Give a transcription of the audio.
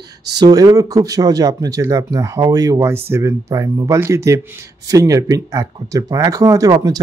So এভাবে খুব সহজে আপনি চাইলে আপনার Huawei Y7 Prime মোবাইলটিতে fingerprint add করতে পারেন। এখন হয়তো আপনি